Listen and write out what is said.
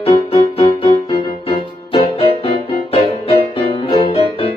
(no speech)